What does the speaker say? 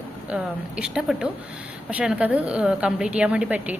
ഇഷ്ടപ്പെട്ടു. പക്ഷേ എനിക്കത് കംപ്ലീറ്റ് ചെയ്യാൻ വേണ്ടി പറ്റി.